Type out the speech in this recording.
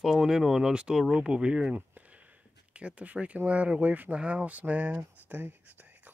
Falling in on. I'll just throw a rope over here and get the freaking ladder away from the house, man. Stay.